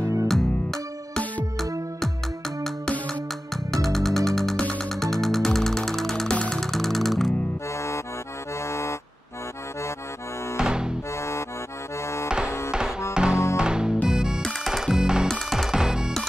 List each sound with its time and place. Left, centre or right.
0.3 s music: centre
3.7 s music: centre
6.6 s music: centre
7.7 s accordion: left
10.6 s music: centre
11.1 s accordion: left
12.0 s music: left
12.3 s music: centre
14.4 s music: centre
14.7 s music: centre
15.2 s music: centre
15.7 s music: centre